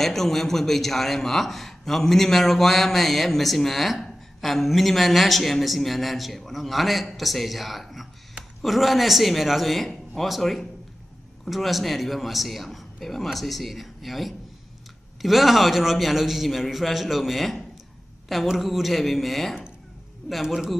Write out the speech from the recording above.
တွန့်ကွင်းဖွင့်ပိတ်ကြားထဲမှာနော် minimum requirement ရဲ့ maximum minimum length ရဲ့ maximum length ရဲ့ပေါ့နော်9နဲ့10ကြားနော်။ Control S နဲ့ save မယ်။ဒါဆိုရင် oh sorry, Control S နဲ့ဒီဘက်မှာ save ရမှာ။ဘယ်ဘက်မှာ save နေရပြီ။ဒီဘက်ကဟာကိုကျွန်တော်ပြန်လုပ်ကြည့်ကြည့်မယ်။ Refresh လုပ်မယ်။တန်ဖိုးတစ်ခုခုထည့်ပေးမယ်။တန်ဖိုးတစ်ခု။